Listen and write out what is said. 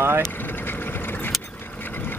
Bye.